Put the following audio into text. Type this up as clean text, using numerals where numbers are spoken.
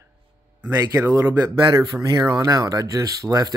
Make it a little bit better from here on out. I just left